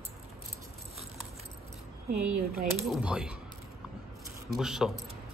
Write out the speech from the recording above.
यही उठाई। ओ भाई गुस्सा।